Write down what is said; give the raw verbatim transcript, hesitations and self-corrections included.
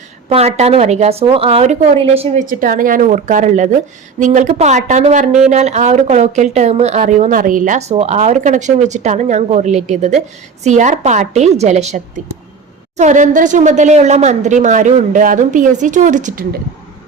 പാട്ട എന്ന് പറയുക. സോ ആ ഒരു കോറിലേഷൻ വെച്ചിട്ടാണ് ഞാൻ ഓർക്കാറുള്ളത്. നിങ്ങൾക്ക് പാട്ട എന്ന് പറഞ്ഞു കഴിഞ്ഞാൽ ആ ഒരു കൊളോക്കിയൽ ടേം അറിയുമെന്ന് അറിയില്ല. സോ ആ ഒരു കണക്ഷൻ വെച്ചിട്ടാണ് ഞാൻ കോറിലേറ്റ് ചെയ്തത്. സി ആർ പാട്ടീൽ, ജലശക്തി. സ്വതന്ത്ര ചുമതലയുള്ള മന്ത്രിമാരും ഉണ്ട്. അതും P S C ചോദിച്ചിട്ടുണ്ട്.